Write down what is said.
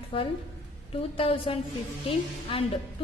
12, 2015 and.